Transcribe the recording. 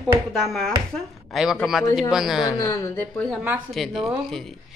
Um pouco da massa. Aí uma camada de banana. Depois a massa de novo. Entendi.